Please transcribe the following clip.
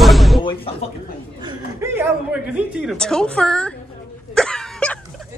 Boy, stop fucking playing. He out of work because he cheated. Topher.